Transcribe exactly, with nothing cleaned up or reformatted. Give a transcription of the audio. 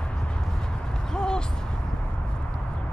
Close.